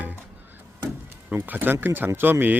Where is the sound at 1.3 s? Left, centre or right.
Right.